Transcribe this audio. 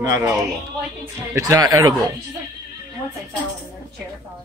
Not edible. It's not edible. Once I fell in the chair fell.